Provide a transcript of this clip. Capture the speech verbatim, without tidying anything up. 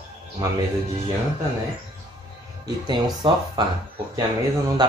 Uma mesa de janta, né? E tem um sofá, porque a mesa não dá.